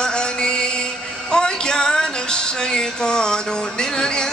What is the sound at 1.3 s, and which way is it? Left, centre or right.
Music, centre.